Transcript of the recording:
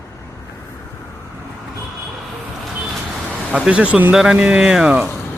अतिशय सुंदर आणि